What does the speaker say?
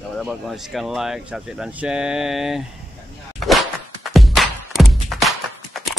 Sahabat-sahabat kongsikan like, subscribe dan share.